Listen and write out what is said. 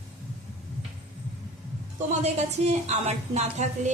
তোমাদের কাছে আমন্ড না থাকলে